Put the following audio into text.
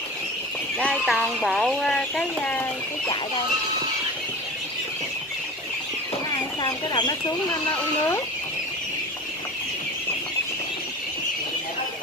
Đây toàn bộ cái trại đây. Nó ăn xong cái đầu nó xuống nó uống nước.